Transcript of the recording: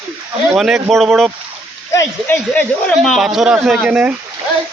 অনেক বড় বড় পাথর আছে এখানে।